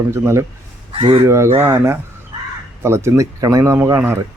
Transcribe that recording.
ചെന്നാലും ഭൂരിഭാഗം ആന തളച്ച് നിൽക്കണേന്ന് നമ്മൾ കാണാറ്.